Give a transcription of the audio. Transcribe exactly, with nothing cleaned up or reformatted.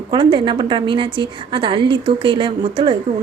குழந்தை என்ன பண்ணுறா மீனாட்சி, அதை அள்ளி தூக்கையில் முத்தழகுக்கு.